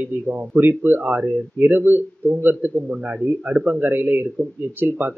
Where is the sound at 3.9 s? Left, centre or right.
Right.